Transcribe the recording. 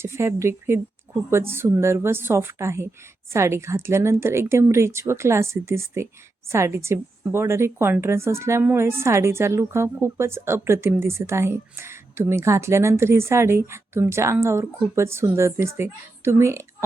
Fabric हे खूपच सुंदर व सॉफ्ट आहे. साडी घातल्यानंतर एकदम रिच व क्लासी दिसते. साडीचे बॉर्डर हे कॉन्ट्रास्ट असल्यामुळे साडीचा लुक हा खूपच अप्रतिम दिसत आहे. तुम्ही घातल्यानंतर ही साडी तुमच्या अंगावर खूपच सुंदर दिसते. तुम्ही.